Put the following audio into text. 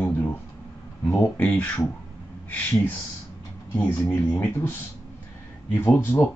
No eixo X 15 milímetros e vou deslocar.